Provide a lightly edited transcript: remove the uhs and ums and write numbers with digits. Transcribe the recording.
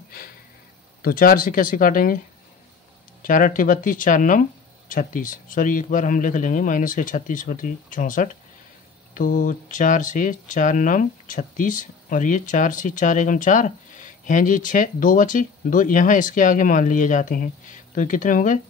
तो 4 से कैसे काटेंगे, 4 8 32, 4 9 36, सॉरी एक बार हम लिख लेंगे, माइनस के 36 बटे 64, तो 4 से 4 9 36 और ये 4 से 4 एकम 4 हैं जी 6, 2 बचे, 2 यहाँ इसके आगे मान लिए जाते हैं, तो कितने हो गए?